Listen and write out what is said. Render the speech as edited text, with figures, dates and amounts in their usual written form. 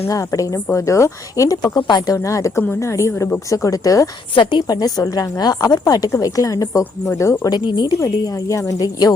அப்படின்னு போது இந்த பக்கம் பார்த்தோம்னா அதுக்கு முன்னாடி ஒரு புக்ஸை கொடுத்து சத்தியம் பண்ண சொல்றாங்க. அவர் பாட்டுக்கு வைக்கலான்னு போகும்போது உடனே நீதிபதி ஐயா வந்து யோ